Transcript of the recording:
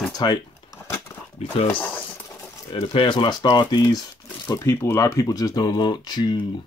And tight, because in the past when I start these for people, a lot of people just don't want you.